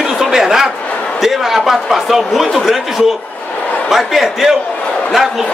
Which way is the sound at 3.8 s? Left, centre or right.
Centre.